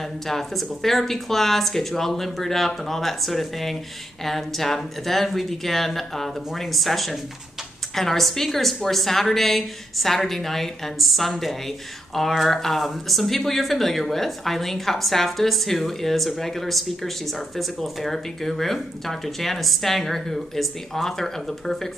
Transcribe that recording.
And physical therapy class, get you all limbered up and all that sort of thing. And then we begin the morning session. And our speakers for Saturday, Saturday night, and Sunday are some people you're familiar with. Eileen Kopsaftis, who is a regular speaker. She's our physical therapy guru. Dr. Janice Stanger, who is the author of The Perfect